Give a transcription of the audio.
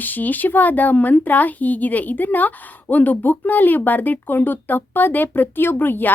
ವಿಶೇಷವಾದ ಮಂತ್ರ ಹೀಗಿದೆ. ಇದನ್ನು ಒಂದು ಬುಕ್ನಲ್ಲಿ ಬರೆದಿಟ್ಕೊಂಡು ತಪ್ಪದೆ ಪ್ರತಿಯೊಬ್ಬರು.